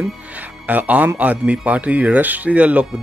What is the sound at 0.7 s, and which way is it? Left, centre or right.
Speech, right.